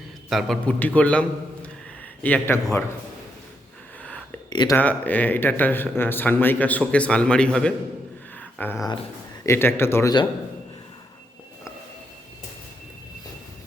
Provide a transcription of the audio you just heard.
তারপর পুট্টি করলাম। এই একটা ঘর, এটা একটা সানমাইকার শোকেস আলমারি হবে। আর এটা একটা দরজা।